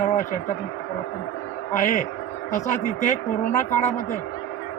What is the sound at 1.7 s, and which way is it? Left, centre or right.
A woman's voice, left.